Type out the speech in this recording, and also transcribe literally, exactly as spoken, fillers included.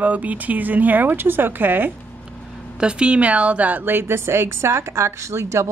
O B Ts in here, which is okay. The female that laid this egg sac actually double